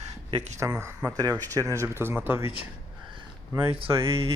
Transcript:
Jakiś tam materiał ścierny, żeby to zmatowić. No i co? I